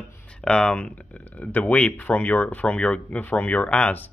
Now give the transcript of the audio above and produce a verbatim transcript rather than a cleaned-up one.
um, the vape from your from your from your ass.